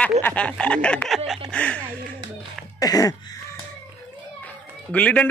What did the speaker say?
Gulli danda.